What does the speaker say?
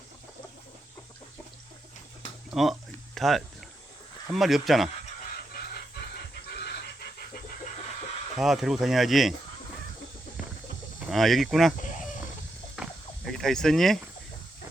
다 한 마리 없잖아. 다 데리고 다녀야지. 아, 여기 있구나. 여기 다 있었니?